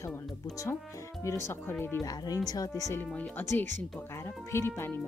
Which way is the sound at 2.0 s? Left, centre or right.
Left.